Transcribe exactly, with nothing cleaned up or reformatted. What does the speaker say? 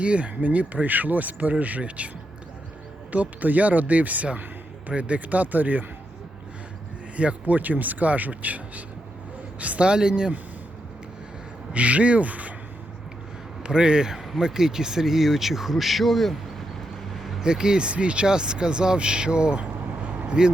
Мені прийшлось пережити. Тобто я родився при диктаторі, як потім скажуть, Сталіні, жив при Микиті Сергійовичі Хрущові, який свій час сказав, що він